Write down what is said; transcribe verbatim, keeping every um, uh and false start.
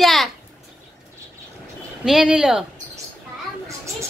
নিয়ে নিল।